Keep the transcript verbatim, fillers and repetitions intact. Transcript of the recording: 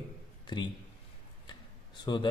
three. So the